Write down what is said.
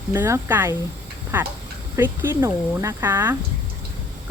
เนื้อไก่ผัดพริกขี้หนูนะคะ